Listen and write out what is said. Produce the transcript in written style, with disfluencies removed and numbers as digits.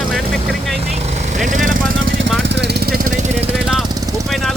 Manufacturing అయింది. 2019 మార్చిలో registration అయింది. 2034.